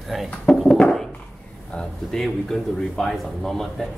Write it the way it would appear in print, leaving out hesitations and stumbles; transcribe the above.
Hi, good morning. Today we're going to revise on normal tax.